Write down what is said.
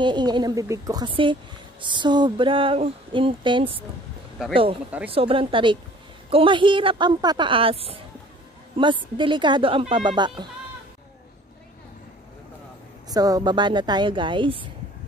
Ingay ng bibig ko kasi sobrang intense to. Tarik, Matarik. Sobrang tarik. Kung mahirap ang pataas, mas delikado ang pababa. So, baba na tayo, guys.